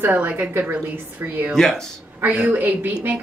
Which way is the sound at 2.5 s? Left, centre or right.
Right.